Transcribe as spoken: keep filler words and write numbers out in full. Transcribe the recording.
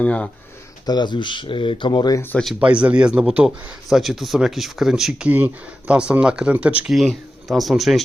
Teraz już y, komory. Słuchajcie, bajzel jest, no bo to, słuchajcie, tu są jakieś wkręciki, tam są nakręteczki, tam są części.